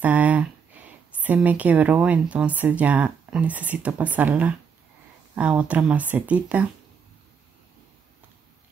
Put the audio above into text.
Se me quebró, entonces ya necesito pasarla a otra macetita.